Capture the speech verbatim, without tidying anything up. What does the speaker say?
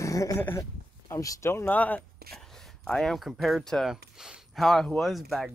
I'm still not. I am compared to how I was back.